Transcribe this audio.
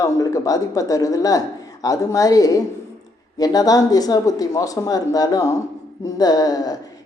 அவங்களுக்கு பாதிப்பை தருதில்ல. அது மாதிரி என்னதான் திசா புத்தி மோசமாக இருந்தாலும் இந்த